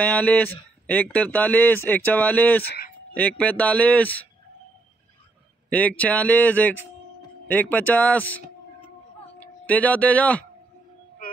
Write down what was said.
143, 143, 144, 145, 146, 150। तेज आओ, तेज आओ।